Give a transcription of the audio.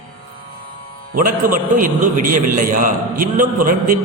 உனக்கு மட்டும் இன்னும் விடியவில்லையா? இன்னும் புணர்ந்தின்.